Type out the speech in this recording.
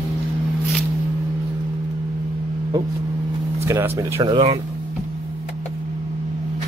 Oh, it's gonna ask me to turn it on.